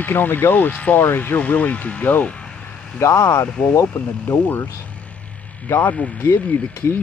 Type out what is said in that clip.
You can only go as far as you're willing to go. God will open the doors. God will give you the key.